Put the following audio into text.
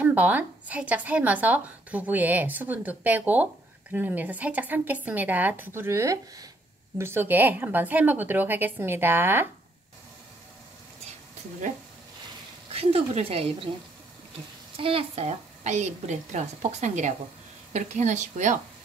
한번 살짝 삶아서 두부에 수분도 빼고 그런 의미에서 살짝 삶겠습니다. 두부를 물속에 한번 삶아 보도록 하겠습니다. 자, 두부를, 큰 두부를 제가 일부러 이렇게 잘랐어요. 빨리 물에 들어가서 폭 삶기라고 이렇게 해 놓으시고요.